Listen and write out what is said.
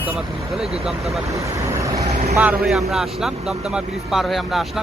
Damdama bridge হলো, এই যে দমদমা ব্রিজ পার হয়ে আমরা আসলাম, দমদমা ব্রিজ পার হয়ে আমরা আসলাম।